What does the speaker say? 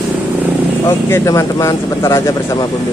Oke teman-teman, sebentar aja bersama Bumbu.